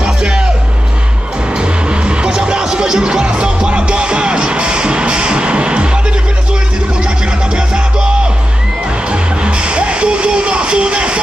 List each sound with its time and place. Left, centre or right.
0.0 s music: centre
1.6 s music: right
7.5 s music: right
9.1 s music: right